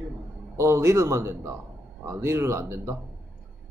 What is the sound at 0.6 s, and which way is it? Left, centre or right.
Speech, right.